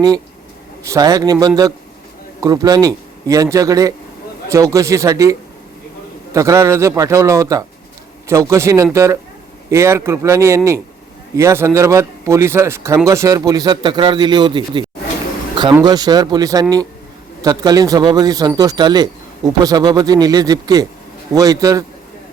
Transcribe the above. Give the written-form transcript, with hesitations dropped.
सहाय्यक निबंधक कृपलानी यांच्याकडे चौकशीसाठी तक्रार अर्ज पाठवला होता. चौकशीनंतर AR Kripalani यांनी या संदर्भात खामगाव शहर पोलिसात तक्रार दिली होती. खामगाव शहर पोलिसांनी तत्कालीन सभापती संतोष टाले, उपसभापती निलेश दिपके व इतर.